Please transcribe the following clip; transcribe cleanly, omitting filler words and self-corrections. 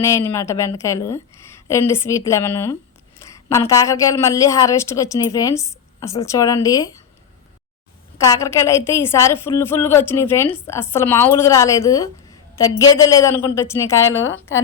అనమాట బెండకాయలు, 2 sweet lemon. మన కాకరకాయలు మళ్ళీ హార్వెస్ట్కి వచ్చినాయి ఫ్రెండ్స్. అసలు చూడండి, కాకరకాయలు అయితే ఈసారి ఫుల్గా వచ్చినాయి ఫ్రెండ్స్. అసలు మామూలుగా రాలేదు, తగ్గేదే లేదు అనుకుంటూ వచ్చినాయి కాయలు. కానీ.